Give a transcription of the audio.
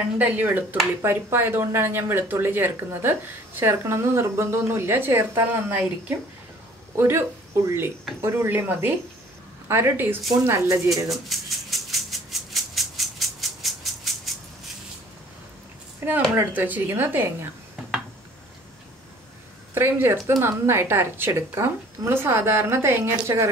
2 അല്ലി വെളുത്തുള്ളി. പരിപ്പായതുകൊണ്ടാണ് ഞാൻ വെളുത്തുള്ളി ചേർക്കുന്നത്. ചേർക്കണമെന്ന് നിർബന്ധമൊന്നുമില്ല, ചേർത്താൽ നന്നായിരിക്കും. ഒരു ഉള്ളി മതി. 1/2 ടീസ്പൂൺ നല്ല ജീരകം. പിന്നെ നമ്മൾ എടുത്തു വച്ചിരിക്കുന്ന തേങ്ങ. ഇത്രയും ചേർത്ത് നന്നായിട്ട് അരച്ചെടുക്കാം. നമ്മൾ സാധാരണ തേങ്ങ അരച്ച കറി